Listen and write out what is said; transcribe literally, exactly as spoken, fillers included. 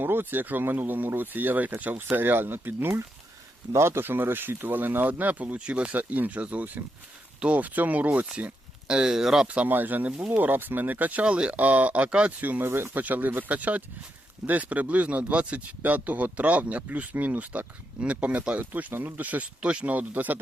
Році, якщо в минулому році я викачав все реально під нуль, да, то, що ми розчитували на одне, вийшло інше зовсім. То в цьому році е, рапса майже не було, рапс ми не качали, а акацію ми ви- почали викачати десь приблизно двадцять п'ятого травня, плюс-мінус так, не пам'ятаю точно, ну щось точно до.